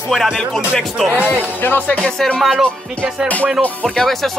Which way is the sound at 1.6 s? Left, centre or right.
Left.